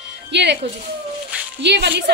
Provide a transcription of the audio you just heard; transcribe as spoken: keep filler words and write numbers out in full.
ये देखो जी, ये वाली।